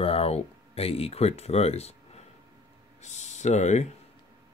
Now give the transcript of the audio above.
About 80 quid for those. So.